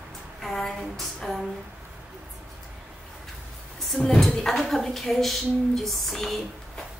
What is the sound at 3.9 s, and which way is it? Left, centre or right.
Speech, centre.